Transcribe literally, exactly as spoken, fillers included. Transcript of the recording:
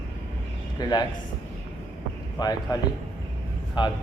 Relax. पाय खाली, हात.